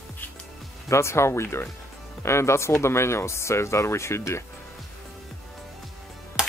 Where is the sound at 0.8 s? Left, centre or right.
Left.